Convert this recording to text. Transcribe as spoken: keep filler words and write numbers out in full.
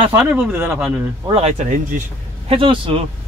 바늘 보면 되잖아, 바늘. 올라가 있잖아, 엔진 회전수.